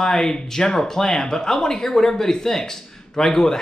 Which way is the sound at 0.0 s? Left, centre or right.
Left.